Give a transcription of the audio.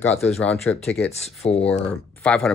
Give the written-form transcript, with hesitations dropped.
Got those round trip tickets for 500.